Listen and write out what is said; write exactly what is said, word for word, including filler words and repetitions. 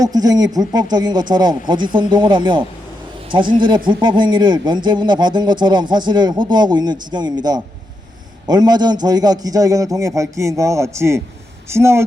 투쟁이 불법적인 것처럼 거짓 선동을 하며 자신들의 불법 행위를 면죄부나 받은 것처럼 사실을 호도하고 있는 지경입니다. 얼마 전 저희가 기자회견을 통해 밝힌 바와 같이 신화월